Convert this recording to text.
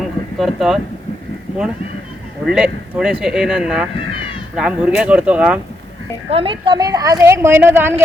करतात, पूण व्हडले थोडेशे येयना ना, पूण आमी भुरगे करतो काम. कमीत कमी आज एक म्हयनो जावन.